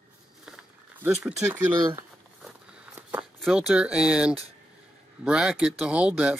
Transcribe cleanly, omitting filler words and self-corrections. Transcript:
This particular filter and bracket to hold that